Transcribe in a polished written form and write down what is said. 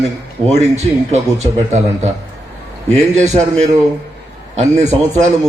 ఓడించి ఇంట్లో కూర్చోబెట్టాలంట. ఏం చేశారు మీరు? అన్ని సంవత్సరాలు?